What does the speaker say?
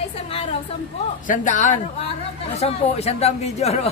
Isang araw, 10. 100. Araw-araw talaga. 10, 100 video.